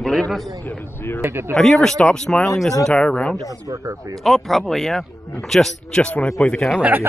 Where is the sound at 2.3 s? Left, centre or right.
Centre.